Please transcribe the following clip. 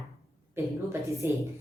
เป็นรูปปฏิเสธ